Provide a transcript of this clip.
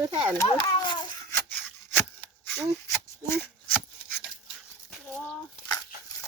แท้นะ